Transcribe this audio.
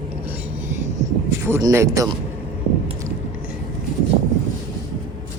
पूर्ण एकदम.